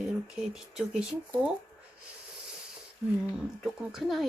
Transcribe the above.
이렇게 뒤쪽에 심고 조금 큰 아이.